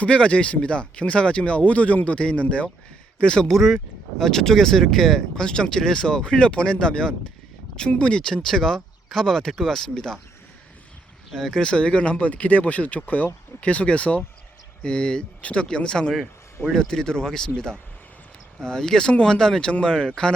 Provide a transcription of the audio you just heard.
구배가 되어 있습니다. 경사가 지금 5도 정도 되어 있는데요. 그래서 물을 저쪽에서 이렇게 관수장치를 해서 흘려 보낸다면 충분히 전체가 커버가 될 것 같습니다. 그래서 여기는 한번 기대해 보셔도 좋고요. 계속해서 추적 영상을 올려드리도록 하겠습니다. 이게 성공한다면 정말 가나.